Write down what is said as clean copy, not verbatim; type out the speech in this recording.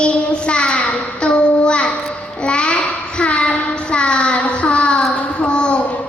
งสามตัว และคำสอนของหงส์